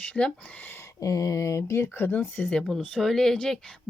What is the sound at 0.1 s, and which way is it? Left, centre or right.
Speech, centre.